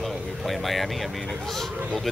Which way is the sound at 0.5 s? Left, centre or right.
Centre.